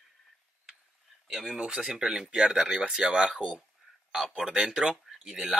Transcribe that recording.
Y a mí me gusta siempre limpiar de arriba hacia abajo, por dentro y de lado.